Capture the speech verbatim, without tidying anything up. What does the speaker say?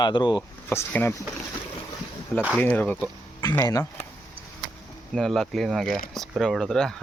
ಆದರೂ ಫಸ್ಟ್ಗೆ ಎಲ್ಲ ಕ್ಲೀನ್ ಇರಬೇಕು ಮೇನು. ಇದನ್ನೆಲ್ಲ ಕ್ಲೀನಾಗಿ ಸ್ಪ್ರೇ ಹೊಡೆದ್ರೆ.